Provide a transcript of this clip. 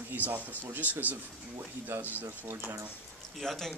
He's off the floor just because of what he does as their floor general. Yeah, I think.